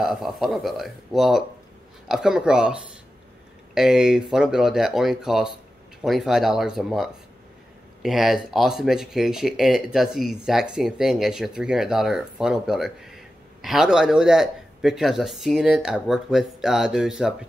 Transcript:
A funnel builder? Well, I've come across a funnel builder that only costs $25 a month. It has awesome education, and it does the exact same thing as your $300 funnel builder. How do I know that? Because I've seen it. I've worked with those